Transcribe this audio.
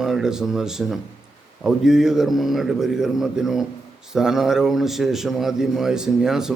സന്ദർശനം. ഔദ്യോഗിക കർമ്മങ്ങളുടെ പരികർമ്മത്തിനോ സ്ഥാനാരോഹണശേഷം ആദ്യമായി സന്യാസ.